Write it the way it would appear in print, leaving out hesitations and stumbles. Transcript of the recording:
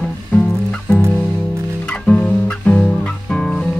(no speech)